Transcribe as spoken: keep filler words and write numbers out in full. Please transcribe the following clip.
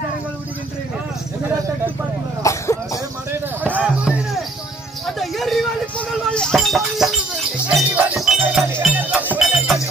விடுகின்றேன். அந்த எரிவாளி புகழ்வாளி.